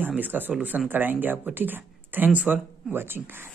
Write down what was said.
हम इसका सॉल्यूशन कराएंगे आपको, ठीक है। Thanks for watching.